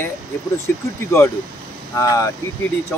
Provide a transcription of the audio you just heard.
ఎప్పుడు security guard TTD.